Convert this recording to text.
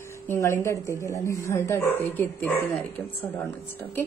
നിങ്ങളുടെ അടുത്തേക്കല്ല, നിങ്ങളുടെ അടുത്തേക്ക് എത്തിയിരിക്കുന്നതായിരിക്കും. So don't miss it. Okay.